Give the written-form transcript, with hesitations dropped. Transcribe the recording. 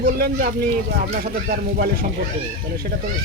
বললেন যে আপনি আপনার সাথে তার মোবাইলের সম্পর্ক, তাহলে সেটা তো।